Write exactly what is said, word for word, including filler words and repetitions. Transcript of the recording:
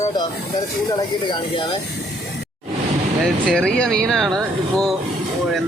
കേട്ടോ. എന്തായാലും ചൂണ്ടിളക്കിയിട്ട് കാണിക്കാമേ. ചെറിയ മീനാണ് ഇപ്പോൾ.